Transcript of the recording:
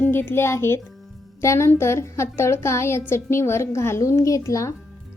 घेतले आहेत. त्यानंतर हा तडका या चटणीवर घालून घेतला.